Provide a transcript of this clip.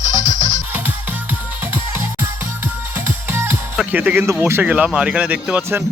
খেতে কিন্তু বসে গেলাম। আর এখানে দেখতে পাচ্ছেন।